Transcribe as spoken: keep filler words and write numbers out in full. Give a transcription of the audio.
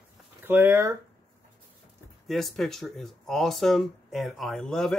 Claire, this picture is awesome, and I love it.